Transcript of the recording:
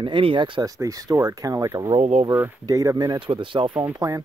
And any excess, they store it kind of like a rollover data minutes with a cell phone plan.